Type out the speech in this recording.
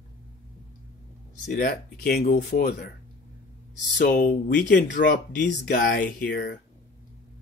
See that? You can't go further. So we can drop this guy here.